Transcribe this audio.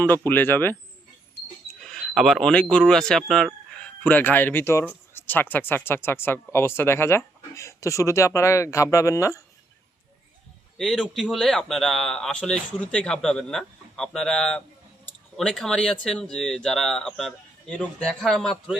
ফুলে যাবে। আবার অনেক গরুর আছে আপনার পুরা গায়ের ভিতর ছাক ছাক ছাক ছাক ছাক ছাক অবস্থা দেখা যায়। তো শুরুতে আপনারা ঘাবড়াবেন না। এই রোগটি হলে আপনারা আসলে শুরুতে ঘাবড়াবেন না। আপনারা অনেক খামারি আছেন যে যারা আপনার এই রোগ দেখা মাত্র।